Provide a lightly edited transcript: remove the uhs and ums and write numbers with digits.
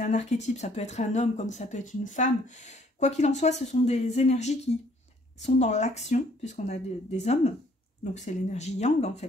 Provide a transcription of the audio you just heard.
Un archétype, ça peut être un homme comme ça peut être une femme. Quoi qu'il en soit, ce sont des énergies qui sont dans l'action, puisqu'on a des hommes. Donc c'est l'énergie yang en fait.